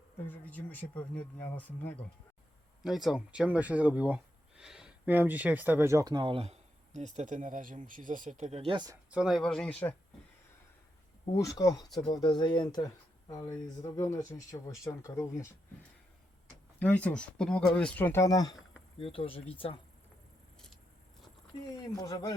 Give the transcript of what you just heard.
Także widzimy się pewnie dnia następnego. No i co? Ciemno się zrobiło. Miałem dzisiaj wstawiać okno, ale niestety na razie musi zostać tak, jak jest. Co najważniejsze, łóżko, co prawda zajęte, ale jest zrobione, częściowo ścianka również. No i cóż, podłoga wysprzątana, jutro żywica i może.